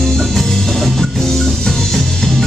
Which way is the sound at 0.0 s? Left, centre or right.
Centre.